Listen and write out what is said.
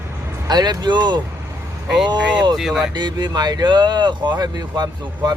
I love you โอ้ สวัสดีปีใหม่เด้อ ขอให้มีความสุขความ